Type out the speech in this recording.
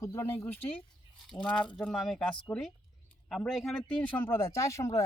ক্ষুদ্র গোষ্ঠী, ওনার জন্য আমি কাজ করি। আমরা এখানে তিন সম্প্রদায়, চার সম্প্রদায়।